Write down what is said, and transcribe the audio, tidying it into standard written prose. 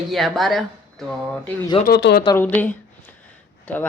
ગયા બારે, તો ટીવી જોતો હતો અત્યાર સુધી. તો હવે.